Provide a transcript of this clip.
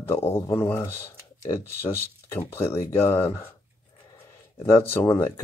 The old one was. It's just completely gone. And that's the one that